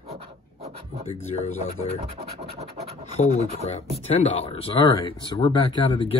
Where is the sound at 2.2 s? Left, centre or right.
Right.